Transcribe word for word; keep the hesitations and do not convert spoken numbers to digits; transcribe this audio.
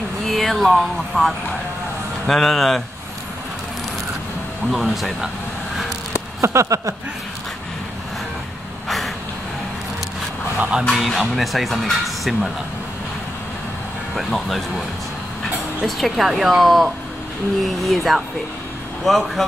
Year-long hard work. No, no, no. I'm not gonna say that. I, I mean, I'm gonna say something similar, but not those words. Let's check out your New Year's outfit. Welcome.